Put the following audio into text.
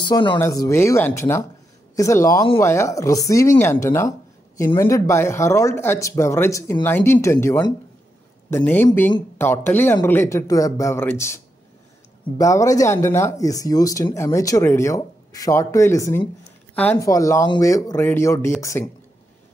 Also known as wave antenna, is a long wire receiving antenna invented by Harold H. Beverage in 1921, the name being totally unrelated to a beverage. Beverage antenna is used in amateur radio, shortwave listening, and for long wave radio DXing.